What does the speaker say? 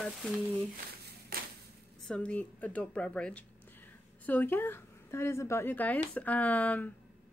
Got some of the adult beverage. So yeah, that is about you guys.